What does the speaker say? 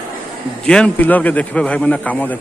ଯେନ୍ ପିଲରକେ ଦେଖିବେ ଭାଇମାନେ, କାମ।